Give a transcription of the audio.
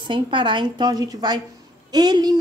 Sem parar, então a gente vai eliminar.